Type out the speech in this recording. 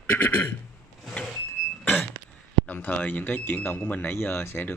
Đồng thời những cái chuyển động của mình nãy giờ sẽ được.